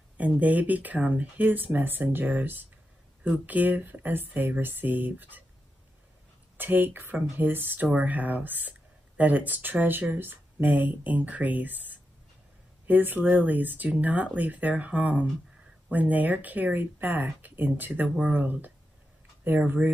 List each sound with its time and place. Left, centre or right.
0.2 s speech: right
6.6 s speech: right